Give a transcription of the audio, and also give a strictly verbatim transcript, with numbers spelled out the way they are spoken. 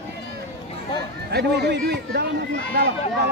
Ayo Dwi, Dwi, Dwi, ke dalam, ke dalam, ke dalam.